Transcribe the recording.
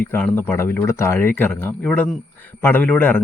ഈ കാണുന്ന പടവിലൂടെ താഴേക്ക് ഇറങ്ങാം. ഇവിടെ പടവിലൂടെ.